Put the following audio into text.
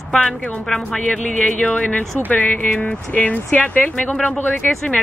Pan que compramos ayer Lidia y yo en el súper en Seattle. Me he comprado un poco de queso y me ha